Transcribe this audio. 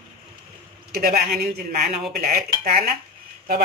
كده بقى هننزل معانا اهو بالعرق بتاعنا. طبعا.